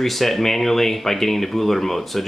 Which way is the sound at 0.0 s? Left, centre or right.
Centre.